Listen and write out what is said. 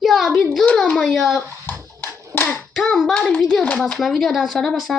Ya bir dur ama ya. Bak tamam, bari videoda basma. Videodan sonra basar.